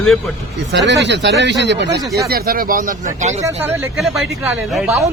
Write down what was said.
ఈ సర్వే విషయం చెప్పండి sir. KCR survey బాగుందంటున్నారు Congress. KCR survey లెక్కలే బయటికి రాలేదు, బాగుంది.